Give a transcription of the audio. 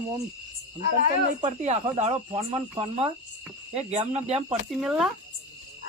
સમજણ તો નહીં પડતી, આખો દાડો ફોનમાં ને ફોનમાં. એ ગેમ ને બેમ પડતી મેલના.